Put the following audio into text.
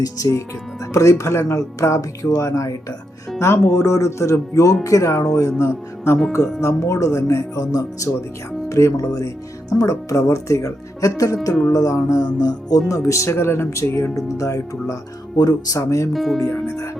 നിശ്ചയിക്കുന്നത്. പ്രതിഫലങ്ങൾ പ്രാപിക്കുവാനായിട്ട് നാം ഓരോരുത്തരും യോഗ്യരാണോ എന്ന് നമുക്ക് നമ്മോട് തന്നെ ഒന്ന് ചോദിക്കാം. പ്രിയമുള്ളവരെ, നമ്മുടെ പ്രവർത്തികൾ എത്തരത്തിലുള്ളതാണ് എന്ന് ഒന്ന് വിശകലനം ചെയ്യേണ്ടുന്നതായിട്ടുള്ള ഒരു സമയം കൂടിയാണിത്.